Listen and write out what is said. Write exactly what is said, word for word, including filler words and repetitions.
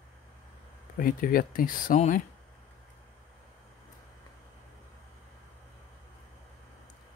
Pra gente ver a tensão, né?